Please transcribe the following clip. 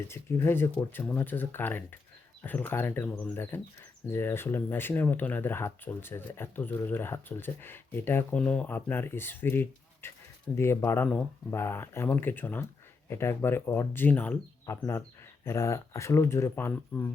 দিচ্ছে। কীভাবে যে করছে, মনে হচ্ছে যে কারেন্ট, আসলে কারেন্টের মতন। দেখেন যে আসলে মেশিনের মতন এদের হাত চলছে, যে এত জোরে জোরে হাত চলছে। এটা কোনো আপনার স্পিরিট দিয়ে বাড়ানো বা এমন কিছু না, এটা একবারে অরিজিনাল। আপনার এরা আসলেও জোরে পান।